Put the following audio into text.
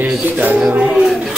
Tout à l'heure.